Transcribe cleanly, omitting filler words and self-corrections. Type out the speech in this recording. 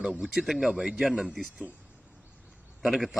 ఉచితంగా వైద్యాన్ని అందిస్తూ తనకు.